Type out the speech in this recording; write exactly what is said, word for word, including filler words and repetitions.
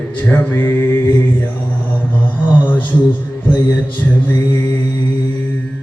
May. വിദ്യാമാശു പ്രയച്ഛ may.